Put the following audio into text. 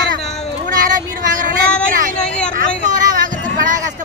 3000 மீன் வாங்குறாங்க, 50 ரூபா வாங்குறதுக்கு பல கஷ்டம்.